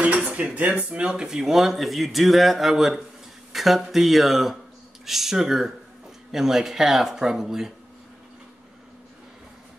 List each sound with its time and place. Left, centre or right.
0.3 s speech: right